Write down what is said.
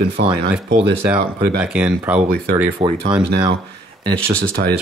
Been fine. I've pulled this out and put it back in probably 30 or 40 times now, and it's just as tight as